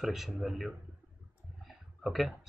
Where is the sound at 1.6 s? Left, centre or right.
Centre.